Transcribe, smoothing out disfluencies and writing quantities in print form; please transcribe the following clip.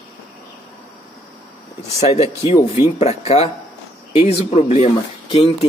Ele sai daqui ou vem para cá. Eis o problema. Quem